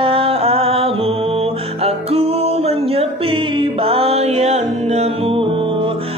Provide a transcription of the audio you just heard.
Aku menyepi bayanmu.